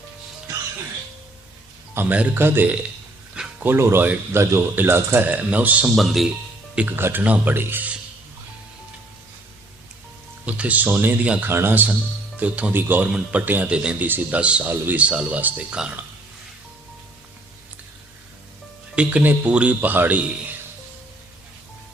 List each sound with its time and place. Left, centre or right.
2.0 s speech: centre
2.4 s speech: right
6.0 s speech: centre
6.9 s speech: right
10.4 s speech: centre
11.4 s speech: right
13.1 s speech: centre
13.4 s speech: right
18.9 s speech: centre